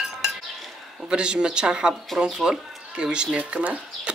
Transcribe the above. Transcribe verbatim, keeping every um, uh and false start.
وبرج مچان حب قرنفل كي وش نكمه.